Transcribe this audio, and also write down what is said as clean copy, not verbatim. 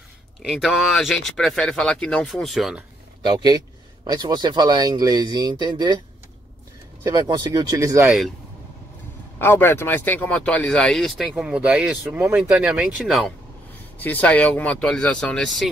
Então a gente prefere falar que não funciona, tá ok? Mas se você falar inglês e entender, você vai conseguir utilizar ele. Alberto, mas tem como atualizar isso? Tem como mudar isso? Momentaneamente não. Se sair alguma atualização nesse